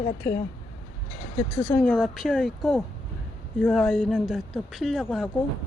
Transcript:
같아요. 이렇게 두 송이가 피어 있고 이 아이는 이제 또 피려고 하고.